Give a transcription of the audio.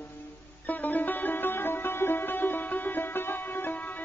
(no speech)